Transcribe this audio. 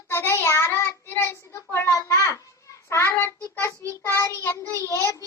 ಯಾರ ಹತ್ತಿರ ಇಸಿದುಕೊಳ್ಳಲ್ಲ. ಸಾರ್ವತ್ರಿಕ ಸ್ವೀಕಾರಿ ಎಂದು ಎ. ಬಿ.